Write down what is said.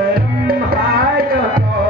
ब्रह्माय.